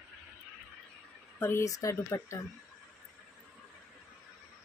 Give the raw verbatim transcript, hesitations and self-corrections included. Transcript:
और ये इसका दुपट्टा।